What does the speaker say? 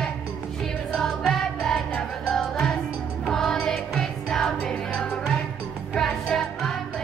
She was all bad, bad, nevertheless. Calling it quits now, baby, I'm a wreck. Crash at my place.